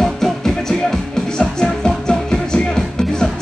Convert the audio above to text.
Don't give it to you. It's Uptown Funk, don't give it to you.